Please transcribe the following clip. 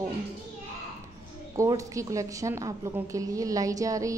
Quotes की collection आप लोगों के लिए लाई जा रही।